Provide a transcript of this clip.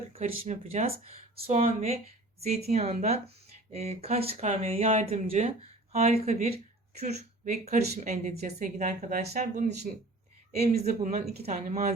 Bir karışım yapacağız. Soğan ve zeytinyağından kaş çıkarmaya yardımcı harika bir kür ve karışım elde edeceğiz sevgili arkadaşlar. Bunun için evimizde bulunan iki tane malzeme.